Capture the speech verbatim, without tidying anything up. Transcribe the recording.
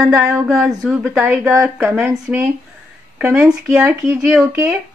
आया होगा ज़रूर बताइएगा कमेंट्स में, कमेंट्स किया कीजिए, ओके।